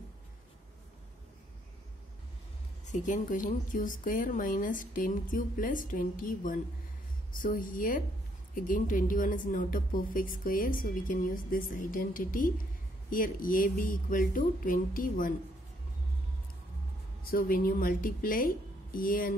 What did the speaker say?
Second question, q square minus 10q plus 21. So here again 21 is not a perfect square, so we can use this identity. Here AB equal to 21. So when you multiply A and